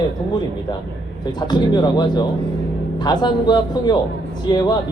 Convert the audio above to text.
동물입니다. 저희 자축인묘라고 하죠. 다산과 풍요, 지혜와.